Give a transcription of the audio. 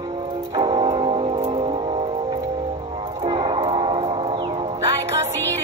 Like a seed.